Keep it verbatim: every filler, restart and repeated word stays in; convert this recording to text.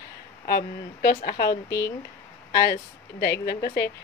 um, cost accounting as the exam kasi.